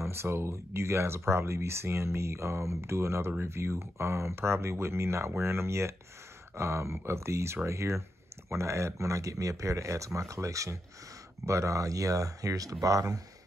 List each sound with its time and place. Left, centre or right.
0.0 s speech: right